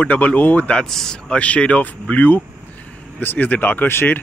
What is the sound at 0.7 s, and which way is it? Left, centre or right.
Speech, centre.